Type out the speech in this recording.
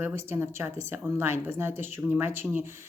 Можливості навчатися онлайн. Ви знаєте, що в Німеччині